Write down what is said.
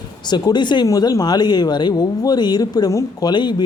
So குடிசை முதல் மாளிகை வரை ஒவ்வொரு இருப்பிடமும் கொலை.